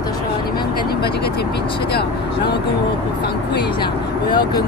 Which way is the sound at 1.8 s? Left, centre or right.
Left.